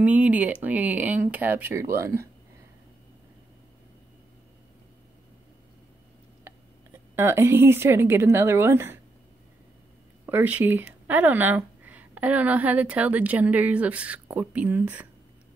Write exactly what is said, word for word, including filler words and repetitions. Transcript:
Immediately and captured one. Uh, and he's trying to get another one. Or she. I don't know. I don't know how to tell the genders of scorpions.